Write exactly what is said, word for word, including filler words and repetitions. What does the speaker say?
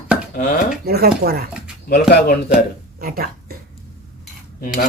ఆ? ములకా కూర. ములకాకు వండుతారు. అట్ట. ఉమ్,